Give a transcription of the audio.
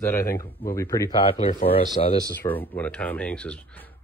That I think will be pretty popular for us. This is for one of Tom Hanks's